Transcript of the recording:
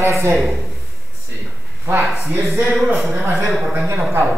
Serà 0. Sí. Clar, si és 0, la posem a 0, per tant ja no cau.